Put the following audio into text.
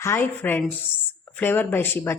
Hi friends, flavour by Sheeba.